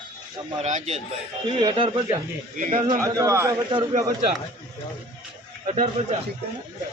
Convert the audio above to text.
અમારા રાજેશભાઈ. 1850, 1850 રૂપિયા, 50 રૂપિયા, 50, 1850.